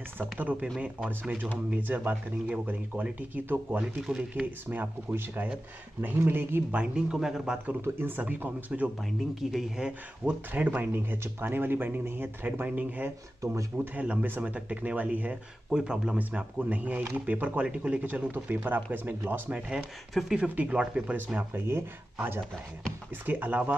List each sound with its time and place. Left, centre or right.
0.2 s speech: right
1.7 s speech: right
3.8 s speech: centre
4.2 s speech: right
6.7 s speech: centre
7.9 s speech: right
8.2 s speech: right
9.4 s speech: centre
9.8 s speech: right
15.7 s speech: centre
16.2 s speech: right
21.5 s speech: right
23.2 s speech: right